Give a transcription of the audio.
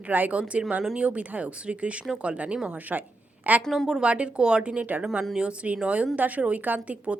রায়গঞ্জের মাননীয় বিধায়ক শ্রীকৃষ্ণ কল্যাণী মহাশয়, ১ নম্বর ওয়ার্ডের কোঅর্ডিনেটর মাননীয় শ্রী নয়ন দাসের ঐকান্তিক।